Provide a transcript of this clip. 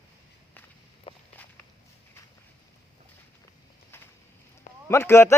มันเกิด